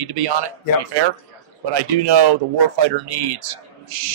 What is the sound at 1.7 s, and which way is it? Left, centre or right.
Speech, right.